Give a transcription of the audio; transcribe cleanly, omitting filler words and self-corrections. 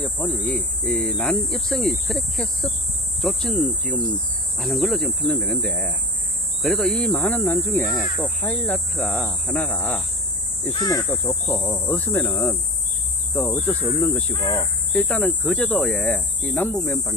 보니 이 난 입성이 그렇게 썩 좋진 지금 않은 걸로 지금 판단되는데, 그래도 이 많은 난 중에 또 하이라이트가 하나가 있으면 또 좋고 없으면은 또 어쩔 수 없는 것이고, 일단은 거제도에 이 남부면.